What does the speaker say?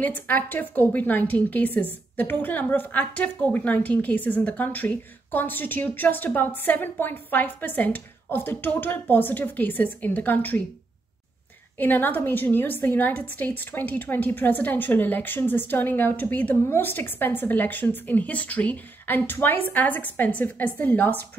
Its active COVID-19 cases. The total number of active COVID-19 cases in the country constitute just about 7.5% of the total positive cases in the country. In another major news, the United States 2020 presidential elections is turning out to be the most expensive elections in history and twice as expensive as the last.